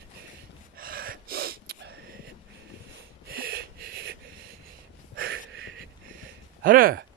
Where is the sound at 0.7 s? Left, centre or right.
Right.